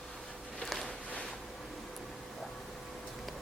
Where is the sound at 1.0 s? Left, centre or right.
Left.